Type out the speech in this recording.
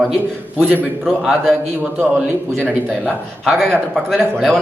ಪೂಜೆ ಬಿಟ್ಟರು. ಆದಾಗಿ ಇವತ್ತು ಅಲ್ಲಿ ಪೂಜೆ ನಡೀತಾ ಇಲ್ಲ. ಹಾಗಾಗಿ ಅದ್ರ ಪಕ್ಕದಲ್ಲೇ ಹೊಳೆವನ.